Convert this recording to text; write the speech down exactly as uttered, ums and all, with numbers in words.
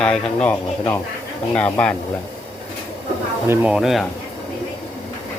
ายข้างนอกเหรอพี่น้องข้างหน้าบ้านแหละ อันนี้หมอเนื้อ